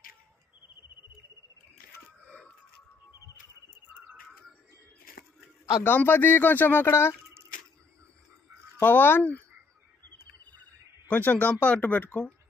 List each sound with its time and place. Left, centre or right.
5.9 s speech: left
8.7 s speech: left
11.1 s speech: centre